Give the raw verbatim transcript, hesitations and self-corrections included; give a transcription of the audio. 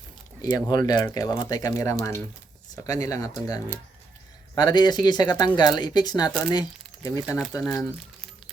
Iyang holder kay wa matay cameraman. So kanila nga atong gamit. Para di sige siya katanggal, i-fix nato ni. Gamitan nato ng.